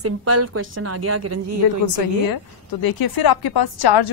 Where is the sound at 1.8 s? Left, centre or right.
Left.